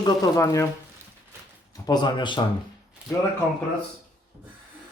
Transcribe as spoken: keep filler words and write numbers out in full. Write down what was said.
Przygotowanie po zamieszaniu. Biorę kompres.